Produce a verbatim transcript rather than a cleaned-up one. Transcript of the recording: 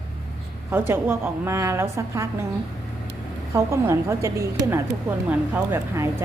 เขาจะอ้วกออกมาแล้วสักพักหนึ่ง เขาก็เหมือนเขาจะดีขึ้นอ่ะ ทุกคนเหมือนเขาแบบหายใจ